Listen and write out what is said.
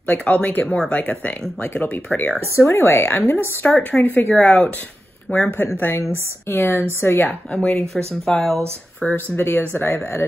Like I'll make it more of like a thing, like it'll be prettier. So anyway, I'm gonna start trying to figure out where I'm putting things. And so yeah, I'm waiting for some files for some videos that I've edited.